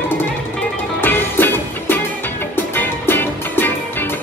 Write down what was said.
(no speech)